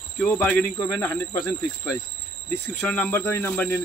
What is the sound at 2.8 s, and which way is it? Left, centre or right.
Speech, centre.